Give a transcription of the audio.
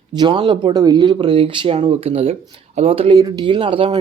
John ലപ്പോർട്ട വലിയൊരു പ്രതീക്ഷയാണ് വെക്കുന്നത്. അതുമാത്രമല്ല ഈ ഒരു ഡീൽ നടത്താൻ